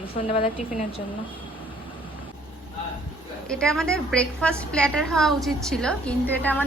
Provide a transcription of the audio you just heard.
সন্ধ্যাবেলা টিফিনের জন্য। এটা আমাদের ব্রেকফাস্ট প্ল্যাটার হওয়া উচিত ছিল, কিন্তু এটা আমাদের।